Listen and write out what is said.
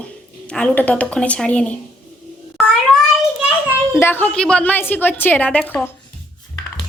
আলুটা ততক্ষণে ছাড়িয়ে নি। দেখো কি বদমাইশি করছে এরা, দেখো।